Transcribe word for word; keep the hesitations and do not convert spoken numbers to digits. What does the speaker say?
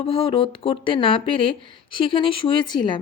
প্রবাহ রোধ করতে না পেরে সেখানে শুয়েছিলাম।